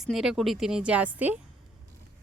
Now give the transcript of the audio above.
ನೀರೇ ಕುಡಿತೀನಿ ಜಾಸ್ತಿ.